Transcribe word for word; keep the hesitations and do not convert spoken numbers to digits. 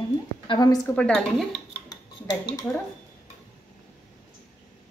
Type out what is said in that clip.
अब हम इसके ऊपर डालेंगे दही थोड़ा।